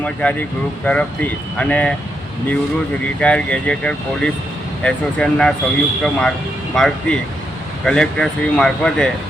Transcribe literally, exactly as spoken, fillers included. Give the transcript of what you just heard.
કર્મચારી ગ્રુપ તરફથી અને નિવૃત્ત રિટાયર ગેજેટેડ police એસોસિએશનના સંયુક્ત માર્ગ માર્ગથી કલેક્ટરશ્રી મારફતે.